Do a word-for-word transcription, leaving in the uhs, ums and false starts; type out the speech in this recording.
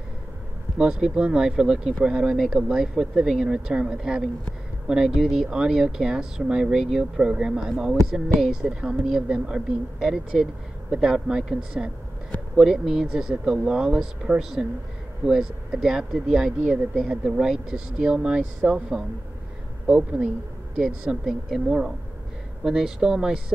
Most people in life are looking for how do I make a life worth living in retirement with having. When I do the audio casts for my radio program, I'm always amazed at how many of them are being edited without my consent. What it means is that the lawless person who has adapted the idea that they had the right to steal my cell phone openly did something immoral. When they stole my cell